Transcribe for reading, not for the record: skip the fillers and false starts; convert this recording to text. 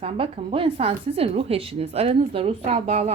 Bakın bu insan sizin ruh eşiniz. Aranızda ruhsal bağlantı.